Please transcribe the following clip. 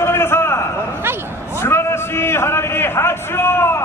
の皆さん、はい、素晴らしい花火に拍手を。